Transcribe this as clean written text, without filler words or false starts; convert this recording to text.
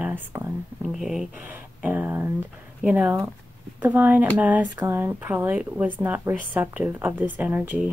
Masculine, okay? And, you know, Divine Masculine probably was not receptive of this energy.